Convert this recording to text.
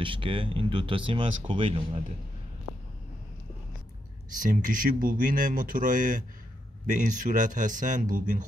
که این دوتا سیم از coil اومده. سیمکشی بوبین موتورای به این صورت هستن، بوبین.